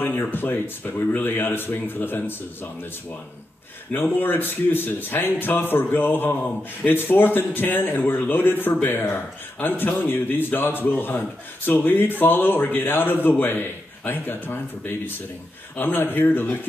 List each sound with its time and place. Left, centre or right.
0.0 s a man's voice: left
3.9 s a man's voice: left